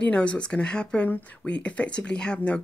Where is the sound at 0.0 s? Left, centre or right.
Centre.